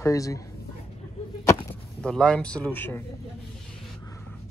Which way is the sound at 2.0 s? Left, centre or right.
Centre.